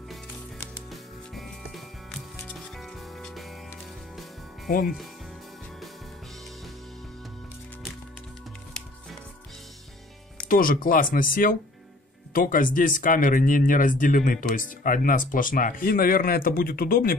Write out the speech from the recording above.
Он тоже классно сел, только здесь камеры не разделены, то есть одна сплошная. И, наверное, это будет удобнее.